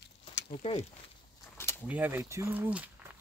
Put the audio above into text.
Okay, we have a 2.